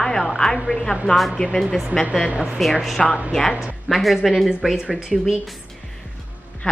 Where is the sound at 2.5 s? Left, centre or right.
Centre.